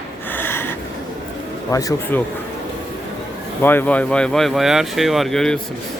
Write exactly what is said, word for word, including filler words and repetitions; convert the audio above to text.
Vay, çok soğuk. Vay vay vay vay vay, her şey var, görüyorsunuz.